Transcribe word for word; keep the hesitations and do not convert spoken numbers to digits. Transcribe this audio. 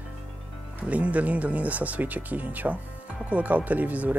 Linda, linda, linda essa suíte aqui, gente, ó. Vou colocar o televisor.